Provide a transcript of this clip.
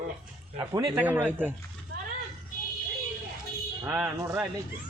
ಆ ಕುಣಿ ತಗೊಂಬ. ಐತೆ. ಹಾ, ನೋಡ್ರ, ಅಲ್ಲಿ ಐತಿ.